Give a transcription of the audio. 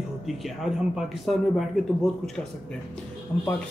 होती क्या है। आज हम पाकिस्तान में बैठ के तो बहुत कुछ कर सकते हैं। हम पाकिस्तान।